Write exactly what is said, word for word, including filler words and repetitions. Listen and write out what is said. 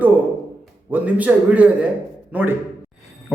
ಒಂದು ನಿಮಿಷ ವಿಡಿಯೋ ಇದೆ, ನೋಡಿ.